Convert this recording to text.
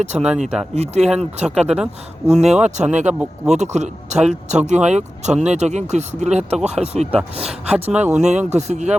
전환이다. 위대한 작가들은 우뇌와 좌뇌가 모두 잘 적용하여 전뇌적인 글쓰기를 했다고 할 수 있다. 하지만 우뇌형 글쓰기가